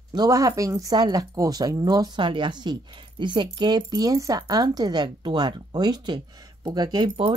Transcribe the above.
No vas a pensar las cosas y no sale así. Dice que piensa antes de actuar, ¿oíste? Porque aquí hay pobres.